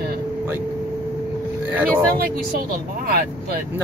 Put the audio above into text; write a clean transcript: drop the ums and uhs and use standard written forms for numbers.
Like, at all. I mean, it's not like we sold a lot, but...